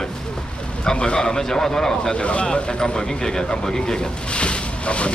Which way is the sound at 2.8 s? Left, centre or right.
Left.